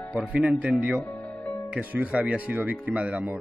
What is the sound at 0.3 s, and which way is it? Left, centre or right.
Speech, centre.